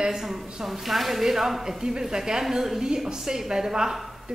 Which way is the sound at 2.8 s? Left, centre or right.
Right.